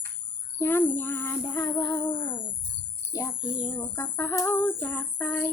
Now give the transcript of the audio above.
ยามยาดาเว้า อยากหิ้วกระเป๋าจากไป